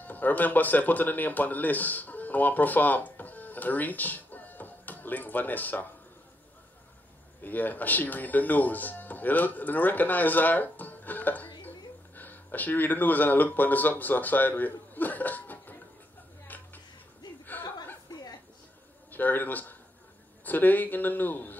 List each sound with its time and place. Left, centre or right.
0.0 s speech: left
7.4 s speech: left
16.4 s a sound: left
17.5 s chuckle: left
19.1 s speech: left